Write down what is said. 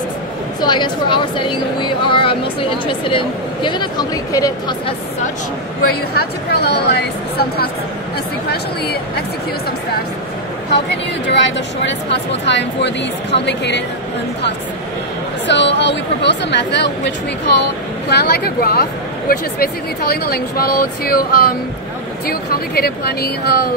So I guess for our setting, we are mostly interested in given a complicated task as such, where you have to parallelize some tasks and sequentially execute some steps. How can you derive the shortest possible time for these complicated tasks? So we propose a method which we call plan like a graph, which is basically telling the language model to do complicated planning.